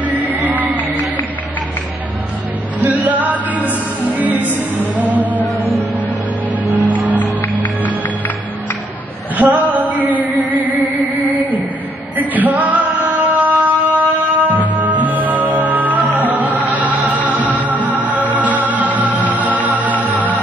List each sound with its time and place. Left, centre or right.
0.0 s music: right
2.8 s music: right
9.4 s music: right
12.2 s music: right